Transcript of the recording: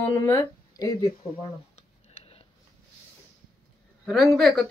में ये देखो बाहणो, रंग भी।